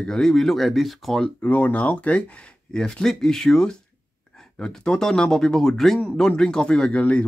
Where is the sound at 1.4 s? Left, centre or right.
Centre.